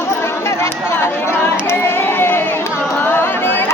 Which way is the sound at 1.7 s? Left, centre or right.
Left.